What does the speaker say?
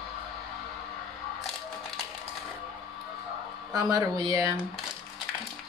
Pama ruyang.